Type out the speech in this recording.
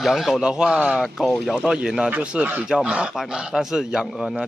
养狗的话，狗咬到人呢，就是比较麻烦了，但是养鹅呢。